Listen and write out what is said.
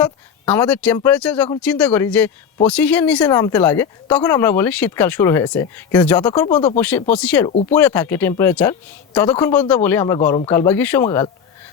আমাদের টেম্পারেচার যখন চিন্তা করি যে 25-এর নিচে নামতে লাগে, তখন আমরা বলি শীতকাল শুরু হয়েছে। কিন্তু যতক্ষণ পর্যন্ত 25-এর উপরে থাকে টেম্পারেচার, ততক্ষণ পর্যন্ত বলি আমরা গরমকাল বা গ্রীষ্মকাল।